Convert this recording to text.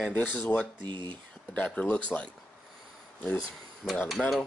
And this is what the adapter looks like. It's made out of metal.